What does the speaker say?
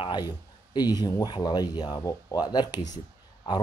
Dhacayo ay yihiin wax lala yaabo oo aad arkaysid.